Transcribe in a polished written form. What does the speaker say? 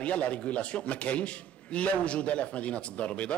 La régulation ما كاينش، لا وجود لها في مدينة الدار البيضاء.